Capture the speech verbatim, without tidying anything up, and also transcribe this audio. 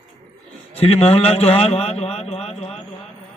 Shri Mohanlal Chauhan.